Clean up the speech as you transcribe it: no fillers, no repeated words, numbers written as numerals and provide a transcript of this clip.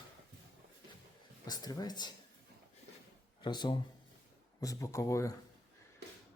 Пастрівець разом з боковою.